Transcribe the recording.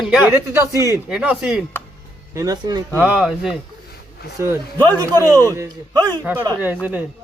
এটা তো যাচ্ছিন। এটা সিন। এ নাসিন নাকি? হ্যাঁ, এই যে। জলদি করো। হেই। ঠাস করে এই যে নেন।